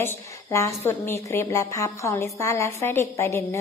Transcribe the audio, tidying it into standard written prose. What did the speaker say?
ล่าสุดมีคลิปและภาพของลิซ่าและเฟรดริกไปดินเน